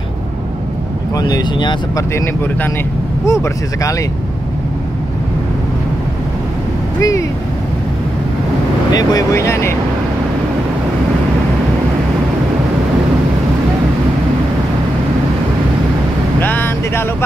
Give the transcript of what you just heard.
Kondisinya seperti ini buritan nih. Bersih sekali. Wih. Ini buih-buihnya nih. Dan tidak lupa